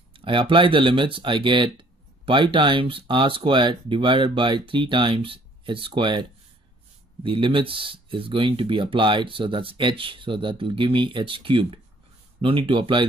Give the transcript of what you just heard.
I apply the limits, I get pi times r squared divided by 3 times h squared. The limits is going to be applied, so that's h, so that will give me h cubed. No need to apply.